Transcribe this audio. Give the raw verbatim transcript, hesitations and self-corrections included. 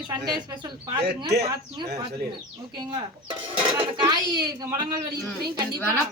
Sunday special பாத்துங்க பாத்துங்க பாத்துங்க, ஓகேங்களா? அந்த காய் முழங்கால் வலி இருக்கிறீங்க கண்டிப்பா.